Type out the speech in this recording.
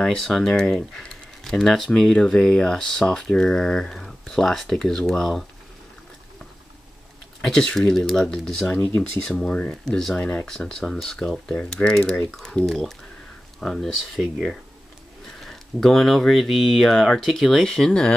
Nice on there, and that's made of a softer plastic as well. I just really love the design. You can see some more design accents on the sculpt there. Very, very cool on this figure. Going over the articulation,